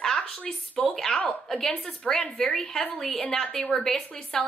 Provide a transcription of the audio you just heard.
Actually spoke out against this brand very heavily in that they were basically selling